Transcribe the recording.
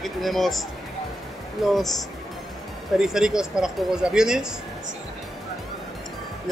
Aquí tenemos los periféricos para juegos de aviones.